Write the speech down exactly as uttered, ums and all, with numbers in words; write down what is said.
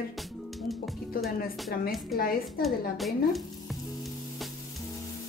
Un poquito de nuestra mezcla esta de la avena.